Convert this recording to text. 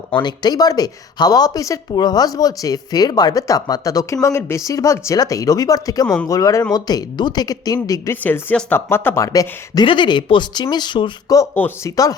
অনেকটাই বাড়বে। হাওয়া অফিসের পূর্বাভাস বলছে ফের বাড়বে তাপমাত্রা। দক্ষিণবঙ্গের বেশিরভাগ জেলাতেই রবিবার থেকে মঙ্গলবারের মধ্যে 2 থেকে 3 ডিগ্রি সেলসিয়াস তাপমাত্রা বাড়বে। ধীরে ধীরে পশ্চিমী শুষ্ক ও শীতল।